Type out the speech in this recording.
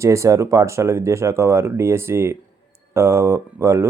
చేశారు పాఠశాల విద్యాశాఖ వారు, డిఎస్సి వాళ్ళు.